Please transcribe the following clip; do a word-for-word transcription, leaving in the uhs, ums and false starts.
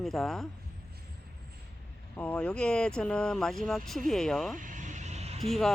입니다. 어, 요게 저는 마지막 추비예요. 비가.